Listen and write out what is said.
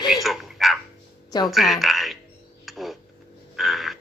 มีโชคมีลาภ เจ้าค่ะ ซื้อก็ให้ถูก